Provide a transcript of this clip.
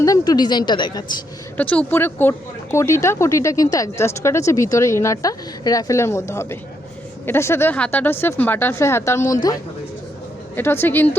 আমি একটু ডিজাইনটা দেখাচ্ছি। এটা হচ্ছে উপরে কোটিটা কিন্তু অ্যাডজাস্ট করা হচ্ছে, ভিতরে ইনারটা র্যাফেলের মধ্যে হবে। এটার সাথে হাতাটা হচ্ছে বাটারফ্লাই হাতার মধ্যে। এটা হচ্ছে কিন্তু।